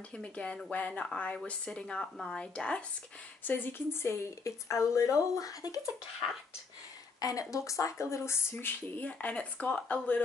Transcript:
Him again when I was setting up my desk. So as you can see, it's a little, I think it's a cat, and it looks like a little sushi, and it's got a little